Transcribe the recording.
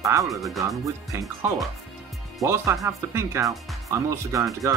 Barrel of the gun with pink horror. Whilst I have the pink out, I'm also going to go